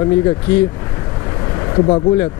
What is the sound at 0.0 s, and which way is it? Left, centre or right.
Speech, centre.